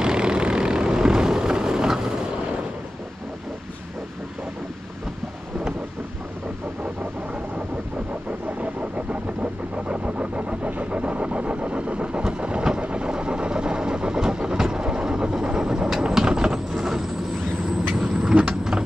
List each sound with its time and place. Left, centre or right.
0.0 s vehicle: centre
8.3 s vehicle: right; by 18.4 s centre
18.5 s a sound: centre